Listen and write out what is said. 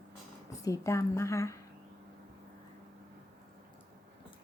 สีดำนะคะ